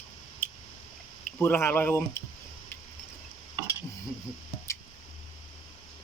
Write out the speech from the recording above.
พูดละ500ครับผม